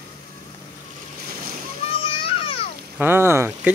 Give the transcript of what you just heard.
हाँ।